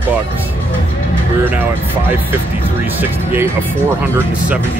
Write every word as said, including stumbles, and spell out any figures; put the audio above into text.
Bucks. We're now at five fifty-three sixty-eight, a four hundred seventy.